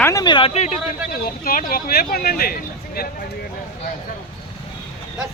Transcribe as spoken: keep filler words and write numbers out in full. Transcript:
అంటే మీరు అటు ఇటు తిరుగుతూ ఒక చోట ఒక వైపు ఉండండి.